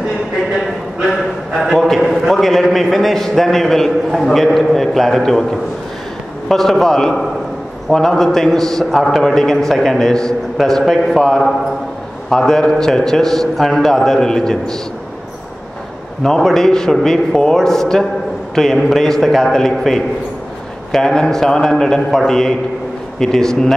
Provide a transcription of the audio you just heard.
Taken place? Okay, let me finish, then you will get clarity. Okay. First of all, one of the things after Vatican II is respect for other churches and other religions. Nobody should be forced to embrace the Catholic faith. Canon 748. It is